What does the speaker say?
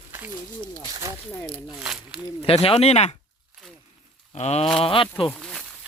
แถวๆ นี้นะ อ๋อ โถ